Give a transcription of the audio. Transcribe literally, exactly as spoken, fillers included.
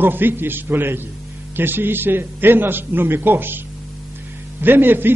Προφήτης, του λέγει, και εσύ είσαι ένας νομικός. Δεν με.